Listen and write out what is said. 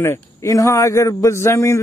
این‌ها اگر به زمین.